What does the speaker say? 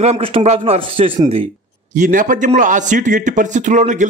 రఘురామకృష్ణంరాజును arrest చేసింది. ఈ నేపథ్యంలో ఆ సీటు ఎట్టి పరిస్థితుల్లోనూ